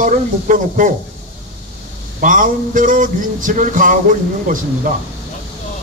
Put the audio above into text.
를 묶어놓고 마음대로 린치를 가하고 있는 것입니다.